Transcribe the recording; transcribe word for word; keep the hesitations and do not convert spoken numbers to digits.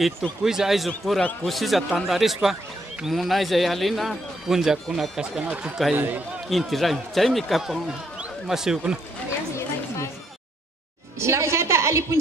Y tukuylla ayllupura kushilla tantarishpa munaylla yalina punllakuna kashkanachu kay Inti Raymi. Chaymi kapan mashikuna. Shinallata alli.